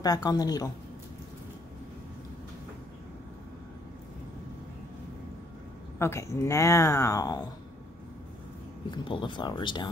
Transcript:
Back on the needle. Okay, now you can pull the flowers down.